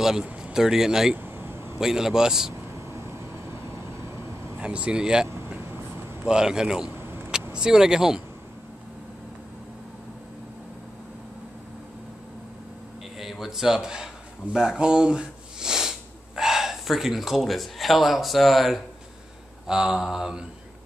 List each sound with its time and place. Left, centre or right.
0.0 s speech: centre
1.1 s vehicle: right
1.8 s speech: centre
4.6 s speech: centre
7.0 s vehicle: right
7.5 s speech: centre
13.2 s a sound: centre
19.7 s speech: centre